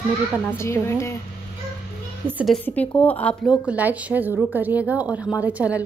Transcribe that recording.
में भी बना सकते हैं। इस रेसिपी को आप लोग लाइक शेयर ज़रूर करिएगा और हमारे चैनल।